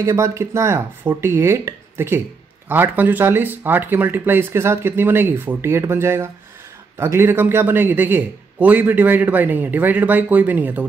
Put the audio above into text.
के बाद कितना आया 48। देखिए 8 5 40, 8 की मल्टीप्लाई इसके साथ कितनी बनेगी 48 बन जाएगा। तो अगली रकम क्या बनेगी, देखिए कोई भी डिवाइडेड बाई नहीं है, डिवाइडेड बाई कोई भी नहीं है, तो।